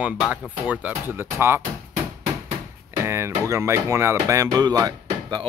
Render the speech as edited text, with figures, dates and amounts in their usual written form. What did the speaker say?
Going back and forth up to the top, and we're gonna make one out of bamboo like the